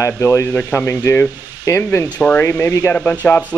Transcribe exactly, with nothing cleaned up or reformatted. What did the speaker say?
Liabilities that are coming due. Inventory, maybe you got a bunch of obsolete